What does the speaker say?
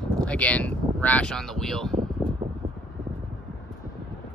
Again, rash on the wheel.